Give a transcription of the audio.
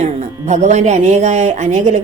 ഭഗവാന്റെ അനേക.